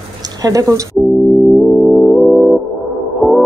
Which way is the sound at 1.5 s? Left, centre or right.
Centre.